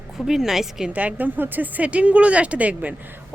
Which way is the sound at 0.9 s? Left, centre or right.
Centre.